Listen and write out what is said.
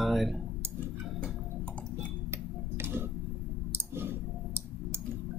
Side.